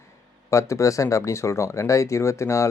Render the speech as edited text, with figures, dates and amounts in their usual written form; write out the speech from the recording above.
10% அப்படின்னு சொல்கிறோம். 2024.